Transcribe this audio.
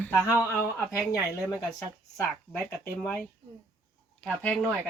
ถ้าเฮาเอาแผงใหญ่เลยมันก็สากแบตก็เต็มไว้ ถ้าแผงน้อยก็